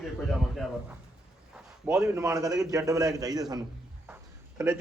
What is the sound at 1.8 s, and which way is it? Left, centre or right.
A man's voice, centre.